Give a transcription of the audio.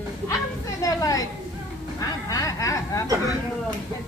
I'm sitting there like, I'm.